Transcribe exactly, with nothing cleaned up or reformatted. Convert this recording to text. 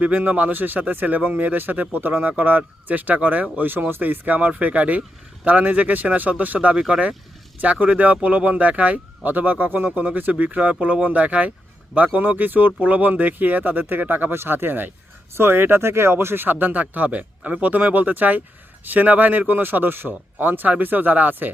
বিভিন্ন মানুষের সাথে, ছেলে এবং মেয়েদের সাথে প্রতারণা করার চেষ্টা করে। ওই সমস্ত scammer, fake ID, তারা নিজেকে সেনা সদস্য দাবি করে, চাকরি দেওয়া প্রলোভন দেখায় অথবা কখনো কোনো কিছু বিক্রয়ের প্রলোভন দেখায় বা কোনো কিছুর প্রলোভন দেখিয়ে তাদের থেকে টাকা পয়সা হাতিয়ে নেয়। সো এটা থেকে অবশ্যই সাবধান থাকতে হবে। আমি প্রথমে বলতে চাই, সেনাবাহিনীর কোনো সদস্য অন সার্ভিসেও যারা আছে।